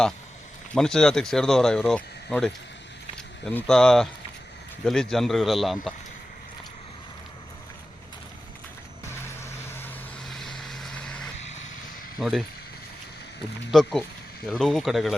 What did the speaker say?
ಮನುಷ್ಯ ಜಾತಿಗೆ ಸೇರಿದವರ ಇವರು? ನೋಡಿ, ಎಂಥ ಗಲೀಜು ಜನರು ಇವರೆಲ್ಲ ಅಂತ. ನೋಡಿ, ಉದ್ದಕ್ಕೂ ಎರಡೂ ಕಡೆಗಳಲ್ಲಿ.